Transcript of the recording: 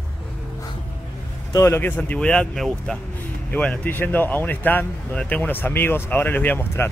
Todo lo que es antigüedad me gusta. Y bueno, estoy yendo a un stand donde tengo unos amigos, ahora les voy a mostrar.